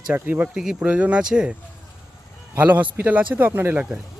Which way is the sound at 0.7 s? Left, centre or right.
Right.